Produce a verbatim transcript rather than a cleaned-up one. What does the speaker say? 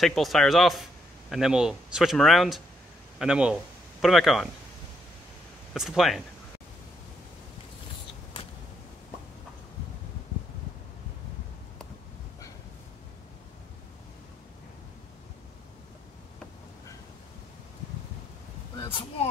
Take both tires off, and then we'll switch them around, and then we'll put them back on. That's the plan. That's one.